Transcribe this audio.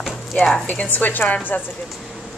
Yeah, if you can switch arms, that's a good.